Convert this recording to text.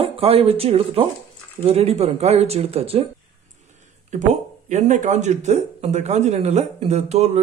காய வச்சு எடுத்துட்டோம். இதை ரெடி பாருங்க, காய வச்சு எடுத்தாச்சு. இப்போது எண்ணெய் காஞ்சி எடுத்து அந்த காஞ்சி எண்ணெயில் இந்த தோல்.